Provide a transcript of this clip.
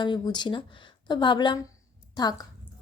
আমি বুঝি না। তো ভাবলাম থাক।